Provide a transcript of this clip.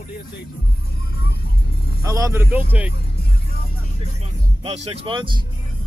How long did the build take? 6 months. About 6 months?